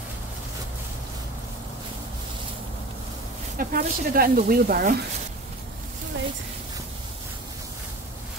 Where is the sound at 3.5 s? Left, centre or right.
Right.